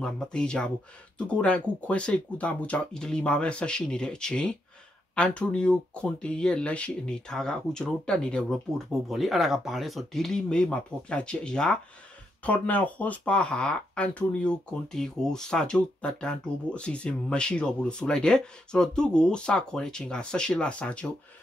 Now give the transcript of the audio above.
မသေးကြဘူး။သူကိုယ်တိုင်အခုခွဲစိတ်ကုသမှုကြောင့်အီတလီမှာပဲဆက်ရှိနေတဲ့အချိန်အန်တိုနီယိုကွန်တီရဲ့လက်ရှိအနေထားကအခုကျွန်တော်တို့တက်နေတဲ့ report တပုဒ်ပေါ့လေ။အဲ့ဒါကဘာလဲဆို Daily Mail မှာဖော်ပြချက်အရ Tottenham Hotspur ဟာအန်တိုနီယိုကွန်တီကိုစာချုပ်သက်တမ်းတိုးဖို့အစီအစဉ်မရှိတော့ဘူးလို့ဆိုလိုက်တယ်။ဆိုတော့သူ့ကိုစခေါ်တဲ့အချိန်က18လစာချုပ်။